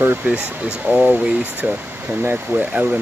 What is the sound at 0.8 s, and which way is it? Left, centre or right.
Speech, right.